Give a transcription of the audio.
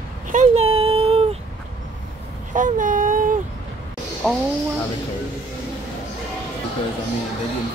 Hello. Hello. Oh. Because I mean, they didn't.